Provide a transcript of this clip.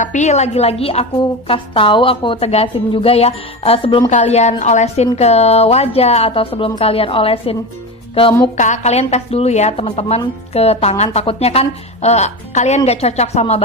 Tapi lagi-lagi aku kasih tahu, aku tegasin juga ya, sebelum kalian olesin ke wajah atau sebelum kalian olesin ke muka, kalian tes dulu ya teman-teman ke tangan. Takutnya kan kalian gak cocok sama.